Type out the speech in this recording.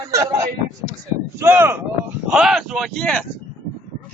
Все! Газу, отець!